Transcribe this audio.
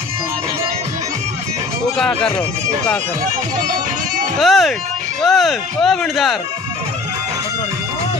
वो कहा कर रहा हो, वो कहा कर रहा हो? ओए ओए ओ भंडार।